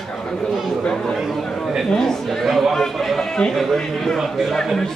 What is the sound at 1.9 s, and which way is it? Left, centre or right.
Speech, centre.